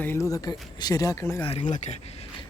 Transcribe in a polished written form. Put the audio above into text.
റെയിലും ഇതൊക്കെ ശരിയാക്കണ കാര്യങ്ങളൊക്കെ.